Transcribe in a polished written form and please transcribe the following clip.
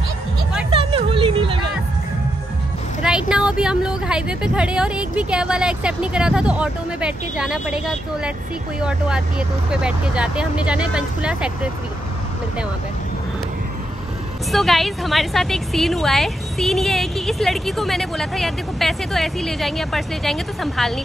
एक इंसान ने होली नहीं लगा। राइट now अभी हम लोग हाईवे पे खड़े हैं और एक भी कैब वाला एक्सेप्ट नहीं करा था, तो ऑटो में बैठ के जाना पड़ेगा। तो let's see कोई ऑटो आती है तो उस पर बैठ के जाते हैं। हमने जाना है पंचकुला सेक्टर 3, मिलते हैं वहाँ पे। सो गाइज हमारे साथ एक सीन हुआ है। सीन ये है कि इस लड़की को मैंने बोला था यार देखो पैसे तो ऐसे ही ले जाएंगे या पर्स ले जाएंगे तो संभाल नहीं।